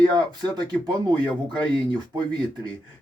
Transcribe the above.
Все-таки панує в Україні в повітрі.